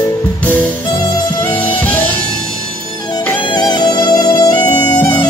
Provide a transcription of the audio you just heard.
(no speech)